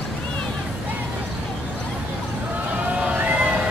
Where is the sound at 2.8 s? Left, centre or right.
Right.